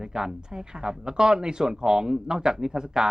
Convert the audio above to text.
ด้วยกัน ใช่ค่ะ ครับแล้วก็ในส่วนของนอกจากนิทรรศการ